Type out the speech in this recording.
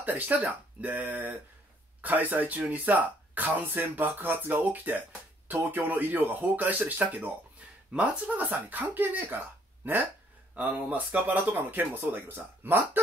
ったりしたじゃん。で、開催中にさ、感染爆発が起きて、東京の医療が崩壊したりしたけど、松永さんに関係ねえから。ね。まあ、スカパラとかの件もそうだけどさ、全